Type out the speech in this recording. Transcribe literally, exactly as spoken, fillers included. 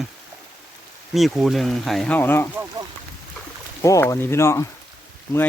มีคู่หนึ่งไห้เฮาเนาะ โอ้วันนี้พี่น้อง เมื่อย